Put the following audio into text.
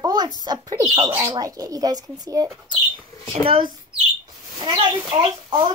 Oh, it's a pretty color. I like it. You guys can see it. And those, and I got this all.